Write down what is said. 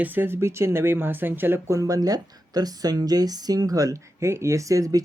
SSBचे नवे महासंचालक कोण बनल्यात? तर संजय सिंघल हे SSB.